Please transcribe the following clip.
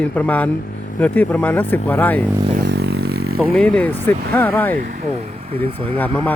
ดินประมาณเนื้อที่ประมาณสัก10กว่าไร่นะครับ ตรงนี้เนี่ย15 ไร่ โอ้ที่ดินสวยงามมากๆ